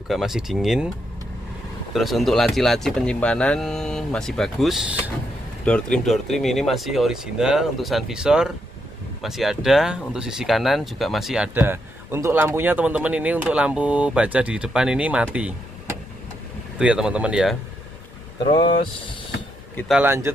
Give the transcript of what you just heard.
Juga masih dingin. Terus untuk laci-laci penyimpanan masih bagus. Door trim ini masih original. Untuk sun visor masih ada, untuk sisi kanan juga masih ada. Untuk lampunya teman-teman, ini untuk lampu baca di depan ini mati. Itu ya teman-teman ya. Terus kita lanjut.